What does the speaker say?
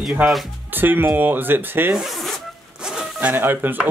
You have two more zips here, and it opens.